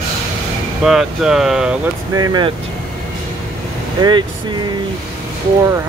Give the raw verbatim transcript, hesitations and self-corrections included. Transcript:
But uh, let's name it H C four.